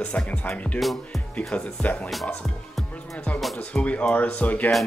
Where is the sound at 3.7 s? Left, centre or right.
Left.